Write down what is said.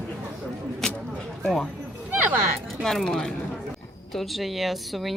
О, нормально. Тут же є.